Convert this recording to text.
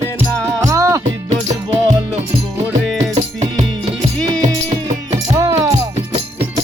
না, কি দোষ বল করেছি?